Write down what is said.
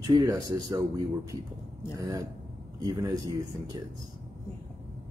Treated us as though we were people, and that even as youth and kids. Yeah.